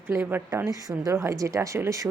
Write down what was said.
ফ্লেভারটা অনেক সুন্দর হয়, যেটা আসলে।